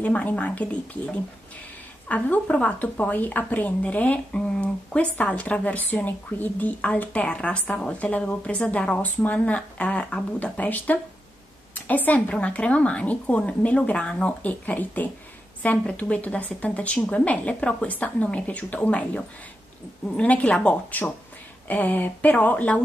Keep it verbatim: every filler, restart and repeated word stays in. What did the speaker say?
Mani ma anche dei piedi. Avevo provato poi a prendere mh, quest'altra versione qui di Alterra, stavolta l'avevo presa da Rossmann eh, a Budapest. È sempre una crema mani con melograno e karité, sempre tubetto da settantacinque millilitri, però questa non mi è piaciuta, o meglio, non è che la boccio, eh, però la